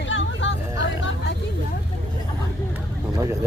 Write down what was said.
Yeah. Oh, look at